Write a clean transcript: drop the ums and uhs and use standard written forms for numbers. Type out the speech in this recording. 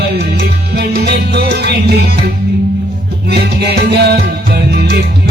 കള്ളിപ്പെണ്ണെന്നു വിളിക്കും നിന്നെ ഞാൻ. കള്ളി.